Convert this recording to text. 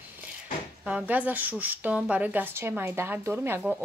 Газа шуштом, барои газчаи майдаҳак дорум, ягон.